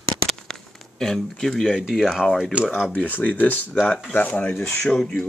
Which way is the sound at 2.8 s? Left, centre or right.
Centre.